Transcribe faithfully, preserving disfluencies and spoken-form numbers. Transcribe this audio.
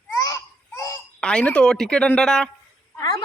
അതിന് തോട്ടിക്കിടണ്ടടാ.